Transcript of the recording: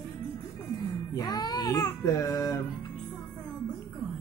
Yang hitam.